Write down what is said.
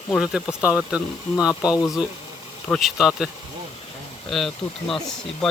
Можете поставити на паузу, прочитати. Тут у нас і